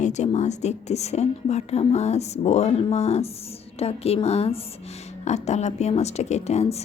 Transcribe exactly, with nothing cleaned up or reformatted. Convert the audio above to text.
এই যে মাছ দেখতেছেন, বাটা মাছ, বোয়াল মাছ, টাকি মাছ আর তেলাপিয়া মাছটা কেটে আনছে।